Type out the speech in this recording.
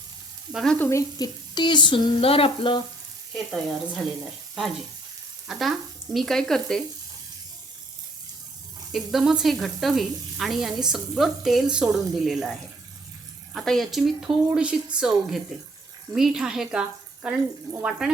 बघा तुम्ही किती सुंदर आपलं हे तयार झालेलं आहे भाजी. आता मी काय करते, एकदमच हे घट्ट होईल आणि याने सगळं तेल सोडून दिलेलं आहे. आता याची मी थोडीशी चव घेते, मीठ आहे का, कारण वाटाण्या.